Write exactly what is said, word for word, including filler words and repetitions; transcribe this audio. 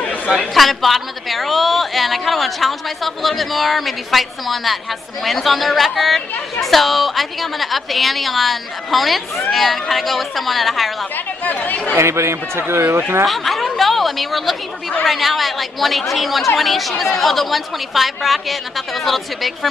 Kind of bottom of the barrel, and I kind of want to challenge myself a little bit more, maybe fight someone that has some wins on their record. So I think I'm going to up the ante on opponents and kind of go with someone at a higher level. Anybody in particular you're looking at? Um, I don't know. I mean, we're looking for people right now at like one eighteen, one twenty. She was oh, the one twenty-five bracket, and I thought that was a little too big for